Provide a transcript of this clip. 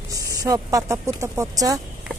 সব পাতা পুতা পচা।